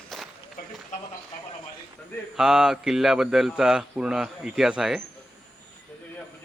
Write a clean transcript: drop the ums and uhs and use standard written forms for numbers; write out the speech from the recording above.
हा किल्ल्याबद्दलचा पूर्ण इतिहास आहे.